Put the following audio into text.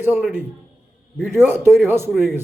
Already video তৈরি হওয়া শুরু হয়ে গেছে।